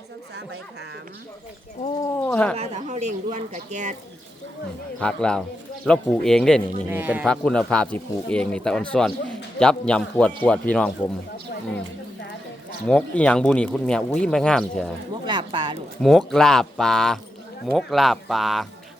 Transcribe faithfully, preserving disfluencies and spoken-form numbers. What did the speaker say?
ซ้ำซาใบขาม โอ้ฮะ ว่าถ้าเฮาเร่งด่วนกับแก๊ส ผักเราเราปลูกเองเด้นี่นี่นี่เป็นผักคุณภาพที่ปลูกเองนี่แต่อ่อนซ่อน จับยำปวดปวดพี่น้องผม อืมหมกอีหยังบูนี่คุณแม่อุ้ยแม่งามแท้ มกลาบปลาลูก หมกลาบปลาหมกลาบปลา